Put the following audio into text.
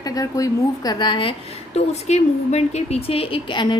अगर कोई मूव कर रहा है तो उसके मूवमेंट के पीछे एक एनर्जी।